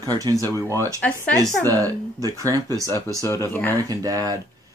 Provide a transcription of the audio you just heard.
Cartoons that we watch Aside is the Krampus episode of American Dad.